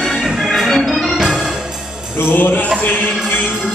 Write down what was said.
Lord, I thank you.